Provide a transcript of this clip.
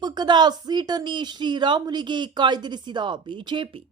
ಪಕ್ಕದ ಸೀಟನ್ನೇ ಶ್ರೀರಾಮುಲುಗೆ ಕಾಯ್ದಿರಿಸಿದ ಬಿಜೆಪಿ.